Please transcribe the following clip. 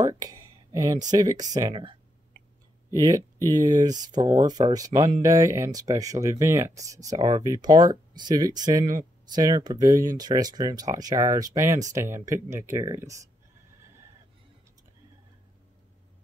Park and Civic Center. It is for First Monday and special events. It's an RV park, Civic Center, pavilions, restrooms, hot showers, bandstand, picnic areas.